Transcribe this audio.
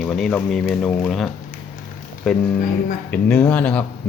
วันนี้เรามีเมนูนะฮะ เป็นเนื้อนะครับ